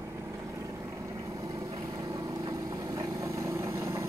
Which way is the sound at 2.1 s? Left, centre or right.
Right.